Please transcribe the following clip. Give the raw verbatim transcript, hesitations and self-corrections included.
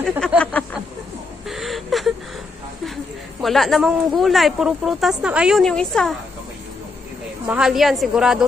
Wala namang gulay, puro prutas na. Ayun, yung isa. Mahal yan, sigurado.